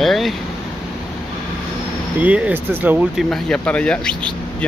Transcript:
Y esta es la última, ya para allá. Ya.